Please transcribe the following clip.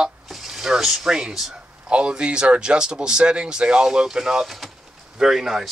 There are screens. All of these are adjustable settings. They all open up. Very nice.